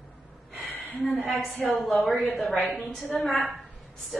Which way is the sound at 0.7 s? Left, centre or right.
Left.